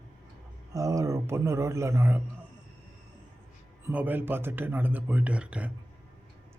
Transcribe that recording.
ஒரு பொண்ணு ரோட்டில் மொபைல் பார்த்துட்டு நடந்து போயிட்டே இருக்கு.